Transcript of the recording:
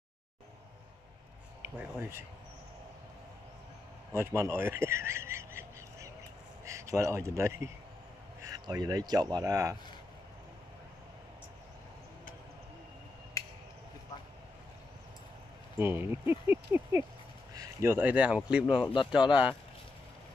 មិនអុយអុយស្មានអុយស្មានអុយចំណៃអុយចំណៃចប់បាត់អាយកទៅអីទេអាមួយឃ្លីបនោះដុតចោលអា។